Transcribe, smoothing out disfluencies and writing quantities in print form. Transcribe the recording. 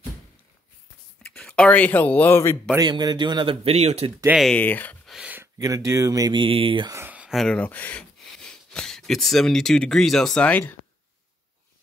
Alright, hello everybody. I'm gonna do another video today. I'm gonna do maybe, I don't know. It's 72 degrees outside.